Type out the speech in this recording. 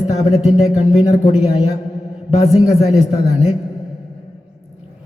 സ്ഥാപനത്തിന്റെ കൺവീനർ കൂടിയായ ബാസിം ഗസാലി ഉസ്താദാണ്.